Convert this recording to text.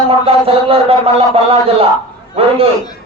గుంట, చిలకలూరిపేట మండలం, పల్నాడు జిల్లా. వీరికి.